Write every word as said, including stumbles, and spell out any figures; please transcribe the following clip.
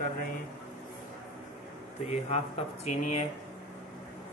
कर रहे हैं। तो ये हाफ कप चीनी है।